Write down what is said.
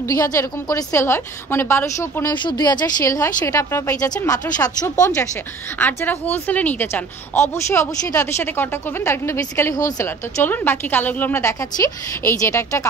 2000 এরকম করে সেল হয়, মানে 1200, 1500, 2000 সেল হয়, সেটা আপনারা পেয়ে যাচ্ছেন মাত্র 750-এ। আর যারা হোলসেলে নিতে চান অবশ্যই অবশ্যই তাদের সাথে কন্ট্যাক্ট করবেন, তারা কিন্তু বেসিক্যালি হোলসেলার। তো চলুন বাকি কালারগুলো আমরা দেখাচ্ছি। এই যে এটা একটা।